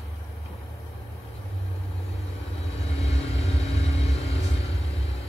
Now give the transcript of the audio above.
(no speech)